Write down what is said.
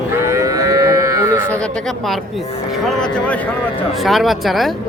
19,000 টাকা per piece. ষাঁড় বাচ্চা ভাই, ষাঁড় বাচ্চা। ষাঁড় বাচ্চা না?